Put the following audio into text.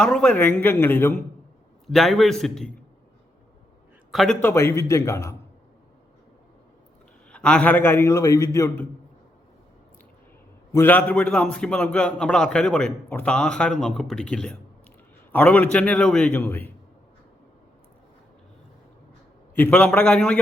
സർവ്വരംഗങ്ങളിലും diversity, കടുത്ത വൈവിധ്യം കാണാം. ആഹാര കാര്യങ്ങളിൽ വൈവിധ്യമുണ്ട്. ഗുജറാത്തിൽ പോയിട്ട് താമസിക്കുമ്പോൾ നമുക്ക് നമ്മുടെ ആൾക്കാർ പറയും, അവിടുത്തെ ആഹാരം നമുക്ക് പിടിക്കില്ല, അവിടെ വെളിച്ചെണ്ണയല്ല ഉപയോഗിക്കുന്നത്. ഇപ്പോൾ നമ്മുടെ കാര്യങ്ങളൊക്കെ.